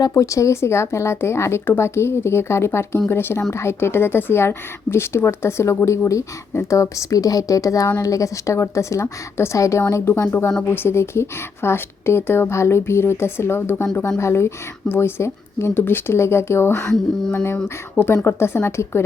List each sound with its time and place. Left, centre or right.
0.1 s a woman's voice: left
16.8 s speech: centre
17.3 s a woman's voice: left